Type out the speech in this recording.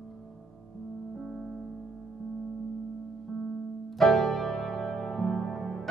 (no speech)